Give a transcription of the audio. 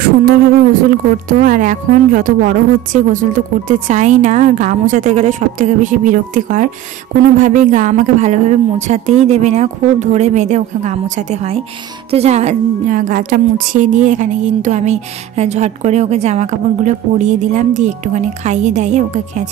সুন্দরভাবে গোসল করতো, আর এখন যত বড় হচ্ছে গোসল তো করতে চাই না। গা মোছাতে গেলে সব থেকে বেশি বিরক্তিকর, কোনোভাবেই গা আমাকে ভালোভাবে মোছাতেই দেবে না, খুব ধরে বেঁধে ওকে গা মোছাতে হয়। তো গাটা মুছিয়ে দিয়ে এখানে কিন্তু আমি ঝট করে ওকে জামা কাপড়গুলো পরিয়ে দিলাম, দিয়ে একটুখানি খাইয়ে দাইয়ে ওকে।